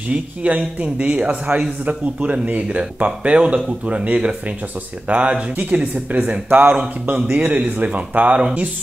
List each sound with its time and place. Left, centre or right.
0.1 s speech: right